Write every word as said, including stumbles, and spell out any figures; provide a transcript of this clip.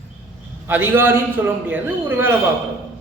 அதிகாரின்னு சொல்ல முடியாது, ஒரு வேலை பார்க்குறோம்.